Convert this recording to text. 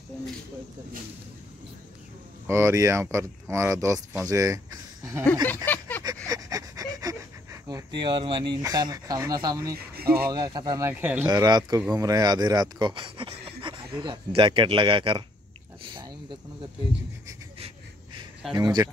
और यहाँ पर हमारा दोस्त पहुंच गए। कुत्ती और मानी इंसान सामना सामनी होगा खतरनाक खेल। रात को घूम रहे हैं, आधी रात को जैकेट लगाकर। टाइम देखो। मुझे।